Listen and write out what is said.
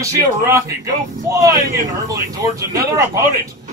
See a rocket go flying and hurtling towards another opponent.